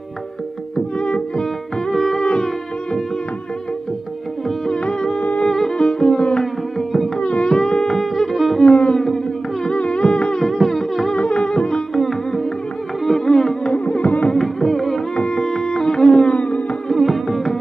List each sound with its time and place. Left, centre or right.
0.7 s music: left
1.9 s music: centre
4.6 s music: centre
7.2 s music: left
7.5 s a sound: centre
8.3 s music: centre
8.5 s music: left
10.4 s music: centre
11.1 s music: left
11.9 s music: centre
13.8 s music: left
14.3 s music: centre
15.1 s music: left
16.9 s music: centre